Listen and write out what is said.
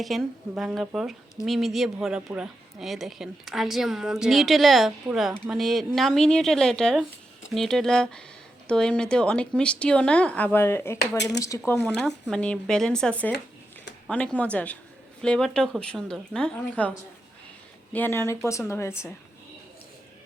দেখেন ভাঙার পর মিমি দিয়ে ভরা পুরা, এই দেখেন। আর যে মজা। নিউটেলা পুরা, মানে নামই নিউটেলা এটার। নিউটেলা তো এমনিতে অনেক মিষ্টিও না, আবার একেবারে মিষ্টি কমও না, মানে ব্যালেন্স আছে। অনেক মজার, ফ্লেভারটাও খুব সুন্দর না? খাও, রিহানের অনেক পছন্দ হয়েছে।